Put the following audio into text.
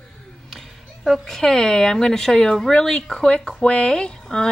Okay, I'm going to show you a really quick way.